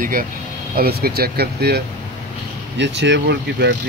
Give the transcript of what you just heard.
ठीक है, अब इसको चेक करते हैं। ये 6 वोल्ट की बैटरी।